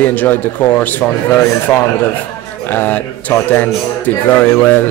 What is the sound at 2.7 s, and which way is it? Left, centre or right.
Speech, left.